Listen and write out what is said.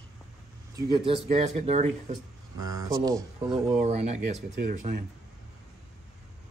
Did you get this gasket dirty? Just put a little oil around that gasket too, they're saying.